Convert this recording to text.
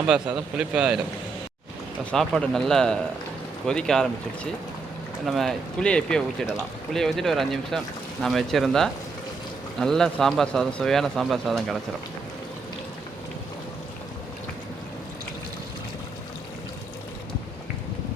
சாம்பார் சாதம் புளிப்பாகிடும். இப்போ சாப்பாடு நல்லா கொதிக்க ஆரம்பிச்சிடுச்சு. நம்ம புளியை எப்பயோ ஊற்றிடலாம். புளியை ஊற்றிட்டு ஒரு 5 நிமிஷம் நம்ம வச்சுருந்தா நல்லா சாம்பார் சாதம், சுவையான சாம்பார் சாதம் கிடச்சிரும்.